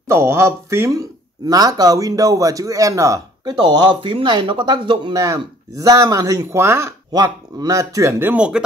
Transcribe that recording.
Tổ hợp phím lá cờ Windows và chữ N. Cái tổ hợp phím này nó có tác dụng là ra màn hình khóa hoặc là chuyển đến một cái.